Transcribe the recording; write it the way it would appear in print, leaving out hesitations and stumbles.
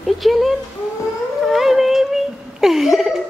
You chilling? Hi, baby.